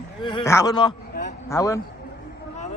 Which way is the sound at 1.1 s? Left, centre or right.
Left.